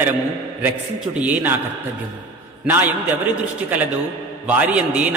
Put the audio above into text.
రక్షించుటయే నా కర్తవ్యము. నా యందెవరి దృష్టి కలదో వారి యందే.